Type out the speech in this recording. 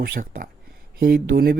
शकता. हे दोन्ही.